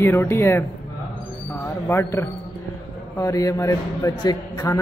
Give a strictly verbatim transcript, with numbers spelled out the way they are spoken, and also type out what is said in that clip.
ये रोटी है और वाटर, और ये हमारे बच्चे खाना।